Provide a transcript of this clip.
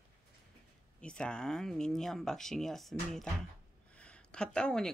이상 미니 언박싱이었습니다. 갔다 오니.